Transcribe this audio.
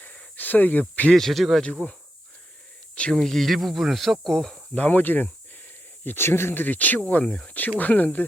이게 비에 젖어가지고 지금 이게 일부분은 썩고 나머지는 이 짐승들이 치고 갔네요. 치고 갔는데.